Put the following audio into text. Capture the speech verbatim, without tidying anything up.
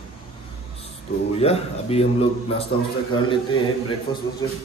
तो या अभी हम लोग नाश्ता वास्ता कर लेते हैं, ब्रेकफास्ट वास्ता।